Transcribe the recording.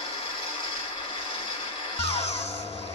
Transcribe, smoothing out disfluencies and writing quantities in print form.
(no speech)